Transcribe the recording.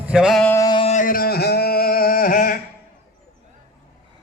శివాయ నమః.